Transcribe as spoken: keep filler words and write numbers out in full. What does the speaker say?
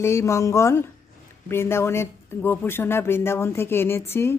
এই মঙ্গল বৃন্দাবনের গোপুসোনা বৃন্দাবন থেকে এনেছি।